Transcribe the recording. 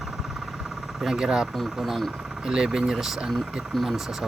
Pinaghirapan ko ng 11 years and 8 months sa